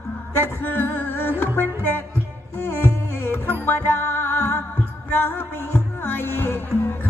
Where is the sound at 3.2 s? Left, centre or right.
Left.